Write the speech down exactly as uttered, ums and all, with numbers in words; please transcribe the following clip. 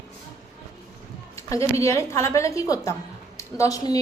আগে বিরিয়ানির থালা পেলে কী করতাম, দশ মিনিট।